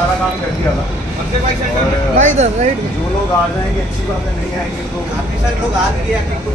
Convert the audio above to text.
सारा काम कर दिया था। और भाई इधर राइट। जो लोग आ जाएंगे अच्छी बात है, नहीं आएंगे तो सर लोग आ भी गया।